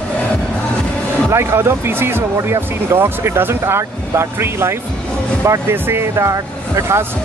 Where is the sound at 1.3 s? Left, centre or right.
Right.